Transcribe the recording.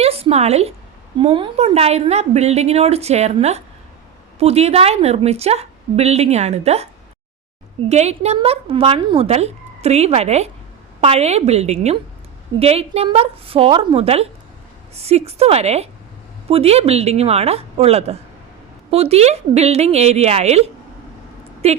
മാളിൽ മുമ്പുണ്ടായിരുന്ന ബിൽഡിങ്ങിനോട് ചേർന്ന് പുതിയതായി നിർമ്മിച്ച ബിൽഡിംഗാണിത്. ഗേറ്റ് നമ്പർ 1 മുതൽ 3 വരെ പഴയ ബിൽഡിങ്ങും ഗേറ്റ് നമ്പർ 4 മുതൽ 6 വരെ പുതിയ ബിൽഡിങ്ങുമാണ് ഉള്ളത്. പുതിയ ബിൽഡിംഗ് ഏരിയയിൽ.